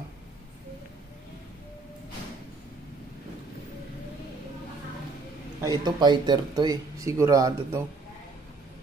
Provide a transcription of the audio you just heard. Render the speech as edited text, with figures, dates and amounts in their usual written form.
Ay, ito fighter to eh. Sigurado to.